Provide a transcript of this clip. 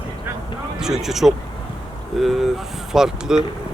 Çünkü çok farklı.